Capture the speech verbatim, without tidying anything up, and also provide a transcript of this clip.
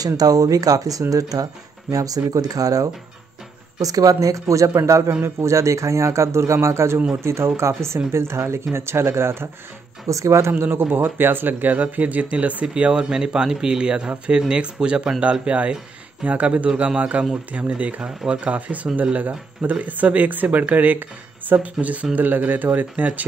था वो भी काफ़ी सुंदर था, मैं आप सभी को दिखा रहा हूँ। उसके बाद नेक्स्ट पूजा पंडाल पे हमने पूजा देखा। यहाँ का दुर्गा माँ का जो मूर्ति था वो काफ़ी सिंपल था लेकिन अच्छा लग रहा था। उसके बाद हम दोनों को बहुत प्यास लग गया था, फिर जितनी लस्सी पिया और मैंने पानी पी लिया था। फिर नेक्स्ट पूजा पंडाल पे आए, यहाँ का भी दुर्गा माँ का मूर्ति हमने देखा और काफ़ी सुंदर लगा। मतलब सब एक से बढ़कर एक सब मुझे सुंदर लग रहे थे और इतने अच्छे।